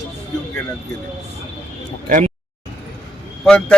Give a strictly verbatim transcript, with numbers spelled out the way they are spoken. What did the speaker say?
घेऊन घेण्यात गेले. पण.